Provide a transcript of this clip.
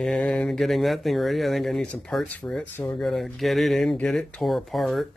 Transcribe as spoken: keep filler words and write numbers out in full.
And getting that thing ready, I think I need some parts for it, so I gotta get it in, get it tore apart.